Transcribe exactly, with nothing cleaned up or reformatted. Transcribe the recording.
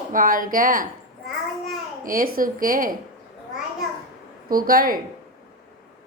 வாழ்க. இயேசுக்கே புகழ்.